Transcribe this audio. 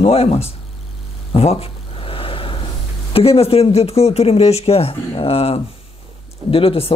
Eliminuojamas. Va kaip. Tai kaip mes turim, reiškia, dėlioti savo.